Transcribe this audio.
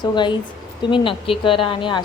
So guys, तुम्ही नक्की करा आणि.